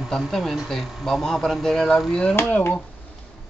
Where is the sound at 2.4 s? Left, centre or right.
Left.